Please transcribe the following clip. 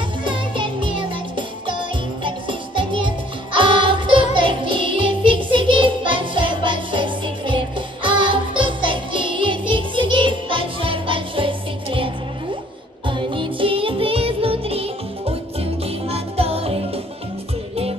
Такая мелочь, что их почти что нет. А кто такие фиксики? Большой-большой секрет. А кто такие фиксики? Большой-большой секрет. Они чинят изнутри утюги, моторы.